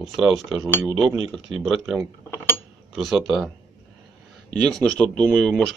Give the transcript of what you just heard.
Вот сразу скажу, и удобнее как-то, и брать прям красота. Единственное, что думаю, может,